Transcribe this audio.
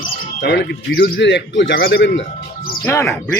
তার মানে কি বিরোধীদের একটু জায়গা দেবেন না? না না।